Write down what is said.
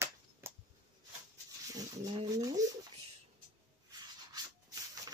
At the moment.